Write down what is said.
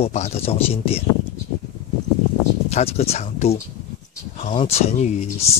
把的中心点，它这个长度好像乘以。